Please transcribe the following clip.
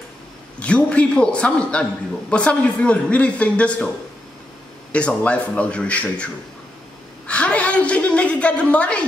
You people, some, not you people, but some of you females really think this though. It's a life of luxury straight through. How the hell you think the nigga got the money?